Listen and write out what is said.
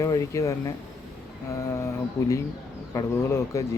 വഴിക്ക് തന്നെ പുലിയും കടുവകളുമൊക്കെ.